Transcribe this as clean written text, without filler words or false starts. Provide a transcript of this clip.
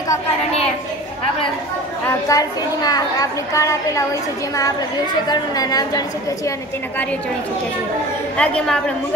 આકાર અને આપણે આ કારકિર્દીમાં આપણે કાર્ડ આપેલા હોય છે, જેમાં આપણે વ્યવસાયકારોના નામ જાણી શકીએ છીએ અને તેના કાર્યો જાણી શકીએ છીએ. આ ગેમમાં આપણે.